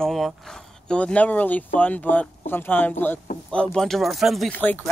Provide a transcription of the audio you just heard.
No more. It was never really fun, but sometimes like a bunch of our friends, we play.